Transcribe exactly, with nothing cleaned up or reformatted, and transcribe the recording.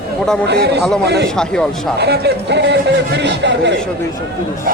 মোটামুটি ভালো মানের শাহিওয়াল সার, দুইশো দুইশো তিরিশ।